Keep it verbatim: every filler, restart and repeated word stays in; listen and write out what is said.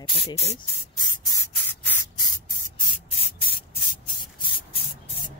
Potatoes.